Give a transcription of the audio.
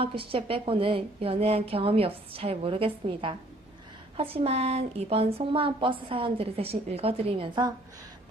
시절 빼고는 연애한 경험이 없어서 잘 모르겠습니다. 하지만 이번 속마음 버스 사연들을 대신 읽어드리면서.